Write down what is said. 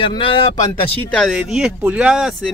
Nada, pantallita de 10 pulgadas.